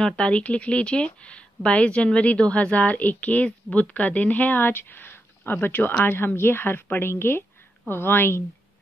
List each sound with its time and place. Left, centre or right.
0.0 s speech: centre; by 8.5 s left